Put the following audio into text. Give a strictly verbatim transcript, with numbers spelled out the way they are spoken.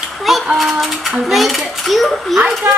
Wait. Uh-oh. I'm gonna get... You, you I got